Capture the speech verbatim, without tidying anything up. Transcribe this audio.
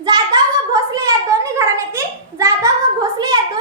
जाधव व भोसले या दोन्ही घराण्यातील जाधव व भोसले या.